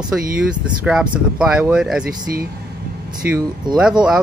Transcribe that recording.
Also use the scraps of the plywood, as you see, to level out.